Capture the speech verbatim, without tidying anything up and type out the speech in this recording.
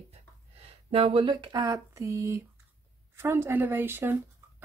Now we'll look at the front elevation.